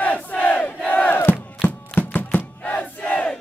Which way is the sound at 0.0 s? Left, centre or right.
Left.